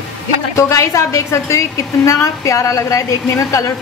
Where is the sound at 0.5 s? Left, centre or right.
Left.